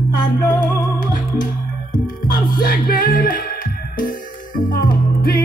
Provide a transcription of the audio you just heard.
I know I'm sick, baby. Oh.